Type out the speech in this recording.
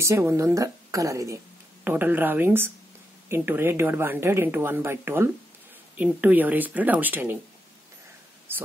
ಒಂದೊಂದು colour ಇದೆ. Total drawings into rate divide by 100 into 1/12 into average period outstanding. So.